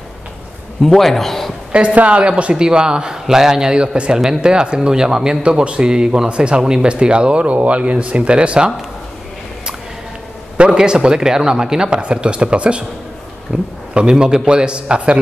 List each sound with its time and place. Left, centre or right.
0.8 s a man's voice: centre
1.7 s a man's voice: right
10.6 s a man's voice: centre